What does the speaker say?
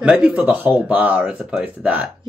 Maybe for the whole bar as opposed to that.